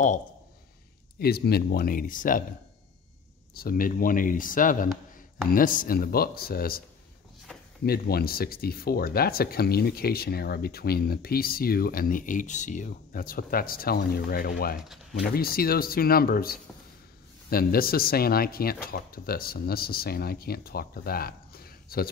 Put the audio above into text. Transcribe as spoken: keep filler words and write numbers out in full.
Is mid one eighty-seven. So mid one eighty-seven, and this in the book says mid one sixty-four. That's a communication error between the P C U and the H C U. That's what that's telling you right away. Whenever you see those two numbers, then this is saying I can't talk to this, and this is saying I can't talk to that. So it's